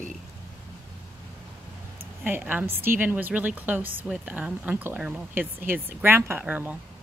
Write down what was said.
Stephen was really close with Uncle Ermel, his Grandpa Ermel.